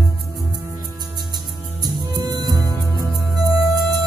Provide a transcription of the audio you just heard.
(no speech)